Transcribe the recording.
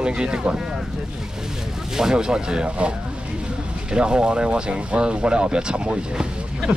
你去得过，我休算一下吼。今仔好按呢，我先我来后壁参会一下。